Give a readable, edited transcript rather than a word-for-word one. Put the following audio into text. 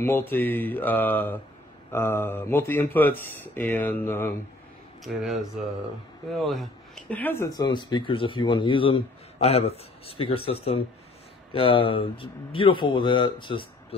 Multi inputs, and it has well, it has its own speakers if you want to use them. I have a speaker system. Beautiful with that. It's just